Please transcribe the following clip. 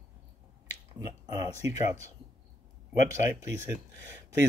Steve Trout's website, please